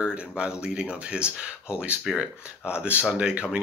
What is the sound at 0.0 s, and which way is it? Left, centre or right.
Speech, right.